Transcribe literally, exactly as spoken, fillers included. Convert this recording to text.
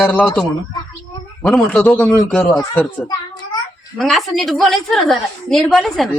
करायला लावतो म्हणून म्हणून म्हटलं दोघं मिळून करू आज खर्च. मग असं नीट बोलायचं ना जरा, नीट बोलायचं ना.